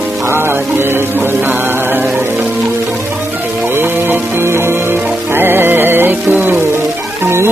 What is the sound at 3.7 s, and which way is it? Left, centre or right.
Music, right.